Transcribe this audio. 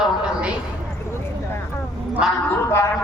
ఉంటుంది. మన గురు.